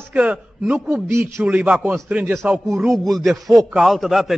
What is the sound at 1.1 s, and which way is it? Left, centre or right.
Speech, right.